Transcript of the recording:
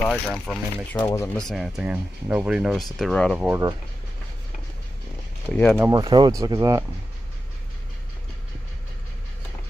Diagram for me and make sure I wasn't missing anything, and nobody noticed that they were out of order. But yeah, no more codes. Look at that.